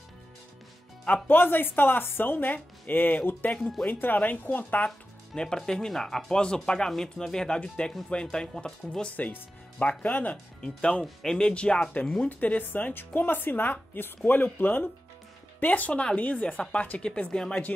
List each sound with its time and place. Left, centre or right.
1.2 s speech: left
3.5 s speech: centre
3.8 s speech: left
5.3 s speech: centre
6.4 s speech: centre
9.1 s speech: left
10.3 s speech: centre
17.3 s speech: centre